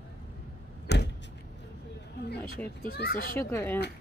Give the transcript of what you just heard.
I'm not sure if this is a sugar.